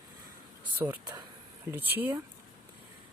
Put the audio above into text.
Сорт Лючія.